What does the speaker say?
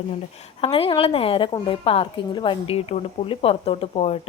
പറഞ്ഞുകൊണ്ട്. അങ്ങനെ ഞങ്ങൾ നേരെ കൊണ്ടുപോയി പാർക്കിങ്ങിൽ വണ്ടി ഇട്ടുകൊണ്ട് പുള്ളി പുറത്തോട്ട് പോയിട്ടോ.